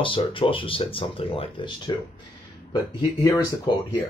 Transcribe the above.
Chaucer said something like this too. But here is the quote here.